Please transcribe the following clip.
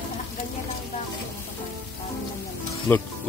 Ganyan lang ba? Parang ganyan lang. Look.